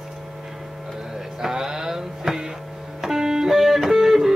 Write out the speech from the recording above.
เอาเลย3 4